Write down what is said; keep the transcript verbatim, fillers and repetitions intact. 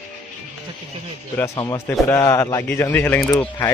ପୁରା ସମସ୍ତେ ପୁରା ଲାଗିଛନ୍ତି, ହେଲେ କିନ୍ତୁ।